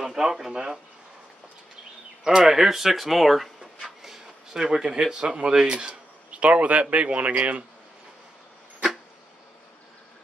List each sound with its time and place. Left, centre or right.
0.0 s speech: centre
2.2 s speech: centre; by 7.6 s right